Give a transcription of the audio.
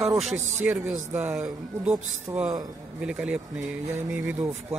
Хороший сервис, да, удобства великолепные. Я имею в виду в плане.